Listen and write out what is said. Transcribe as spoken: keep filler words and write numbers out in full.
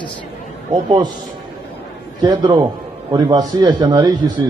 Όπως κέντρο ορειβασίας και αναρρίχησης.